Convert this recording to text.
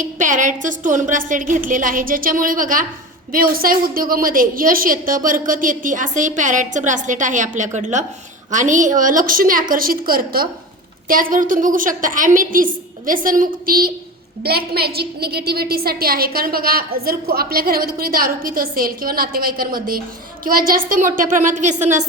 एक पॅरेटचं stone bracelet घेतलेलं आहे, ज्याच्यामुळे बघा व्यवसाय उद्योगामध्ये यश येतं, बरकत येते, असं हे पॅरेटचं ब्रासलेट आहे आपल्याकडलं आणि लक्ष्मी आकर्षित करतं. त्याचबरोबर तुम्ही बघू शकता ॲमेथिस व्यसनमुक्ती, ब्लॅक मॅजिक, निगेटिव्हिटीसाठी आहे. कारण बघा, जर आपल्या घरामध्ये कोणी दारू पित असेल किंवा नातेवाईकांमध्ये किंवा जास्त मोठ्या प्रमाणात व्यसन असेल.